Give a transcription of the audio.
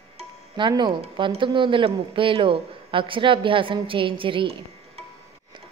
నన్ను 1930లో అక్షరాభ్యాసం చేయించిరి.